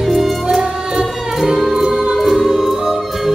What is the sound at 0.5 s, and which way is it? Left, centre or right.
Music, centre.